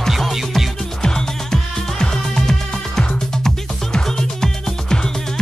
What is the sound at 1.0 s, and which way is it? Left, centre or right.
Music, centre.